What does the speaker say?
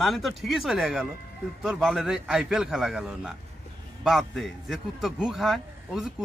নানি তো ঠিকই চলে গেল, কিন্তু তোর বালের এই আইপিএল খেলা গেল না। বাদ দে, যে কুত্তো গু খায় ও।